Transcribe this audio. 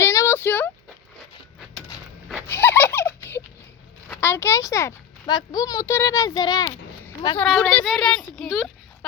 Frene basıyor. Arkadaşlar bak bu motora benzer ha. Bak burada Motora benzer bisiklet. fren dur.